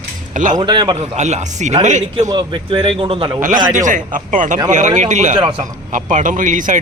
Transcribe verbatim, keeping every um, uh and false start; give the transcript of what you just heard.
അല്ല. അതുകൊണ്ടാണ് ഞാൻ പറഞ്ഞത്. അല്ല, സിനിമ അല്ലാതെ എനിക്ക് വ്യക്തിവൈരാഗ്യം കൊണ്ടൊന്നല്ല. ഉള്ള കാര്യം അല്ല സന്തോഷേ, ആ പടം ഞാൻ പറഞ്ഞ പോലെ ഇറങ്ങിയിട്ടില്ല. സംഭവിച്ച അവസാനം. ആ പടം റിലീസായിട്ട്.